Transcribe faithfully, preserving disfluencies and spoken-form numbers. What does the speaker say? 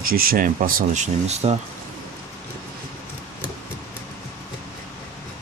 Очищаем посадочные места.